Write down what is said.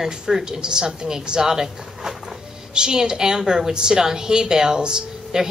Fruit into something exotic. She and Amber would sit on hay bales, their